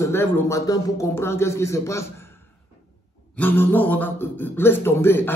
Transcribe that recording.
Se lève le matin pour comprendre qu'est-ce qui se passe. Non, non, non, laisse tomber.